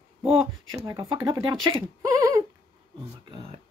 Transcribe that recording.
Boy, she's like a fucking up and down chicken. Oh my God.